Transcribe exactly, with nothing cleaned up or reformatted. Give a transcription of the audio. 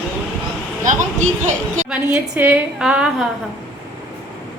এখন কি বানিয়েছে, আহা হা।